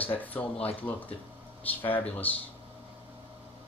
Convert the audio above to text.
That film-like look that is fabulous.